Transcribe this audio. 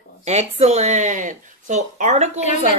Excellent. So articles are.